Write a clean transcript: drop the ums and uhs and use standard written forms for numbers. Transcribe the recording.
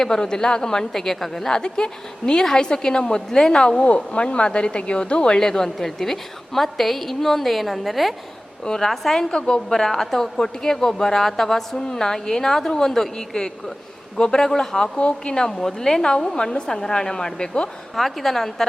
ಬರೋದಿಲ್ಲ, ಆಗ ಮಣ್ಣು ತೆಗಿಯೋಕ್ಕಾಗಲ್ಲ. ಅದಕ್ಕೆ ನೀರು ಹಾಯ್ಸೋಕ್ಕಿಂತ ಮೊದಲೇ ನಾವು ಮಣ್ಣು ಮಾದರಿ ತೆಗೆಯೋದು ಒಳ್ಳೆಯದು ಅಂತ ಹೇಳ್ತೀವಿ. ಮತ್ತು ಇನ್ನೊಂದು ಏನಂದರೆ, ರಾಸಾಯನಿಕ ಗೊಬ್ಬರ ಅಥವಾ ಕೊಟ್ಟಿಗೆ ಗೊಬ್ಬರ ಅಥವಾ ಸುಣ್ಣ ಏನಾದರೂ ಒಂದು ಈ ಗೊಬ್ಬರಗಳು ಹಾಕೋಕಿನ್ನ ಮೊದಲೇ ನಾವು ಮಣ್ಣು ಸಂಗ್ರಹಣೆ ಮಾಡಬೇಕು. ಹಾಕಿದ ನಂತರ.